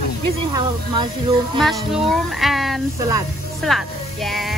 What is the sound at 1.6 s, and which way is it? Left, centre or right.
Speech, centre.